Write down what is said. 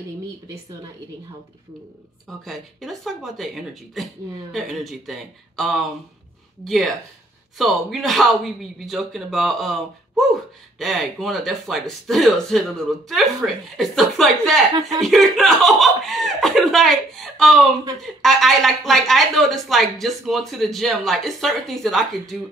Eating meat, but they're still not eating healthy foods. Okay. Yeah, let's talk about that energy thing. Yeah. That energy thing. Yeah. So you know how we be joking about, whoo, dang, going up that flight of stairs hit a little different and stuff like that, you know? And like, I noticed, like, just going to the gym, like, it's certain things that I could do.